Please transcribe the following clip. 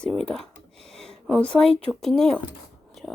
습니다. 사이 좋긴 해요. 자.